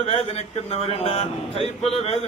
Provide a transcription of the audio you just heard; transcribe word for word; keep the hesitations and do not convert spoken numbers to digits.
വേദനിക്കുന്നവരുണ്ട്, കൈപ്പല വേദന.